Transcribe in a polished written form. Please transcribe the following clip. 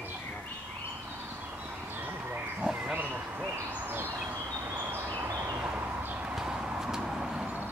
Ja. We hebben er nog zoveel.